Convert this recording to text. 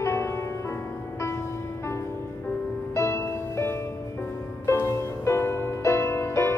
(no speech)